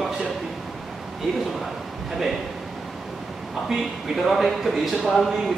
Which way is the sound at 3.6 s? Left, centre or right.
Centre.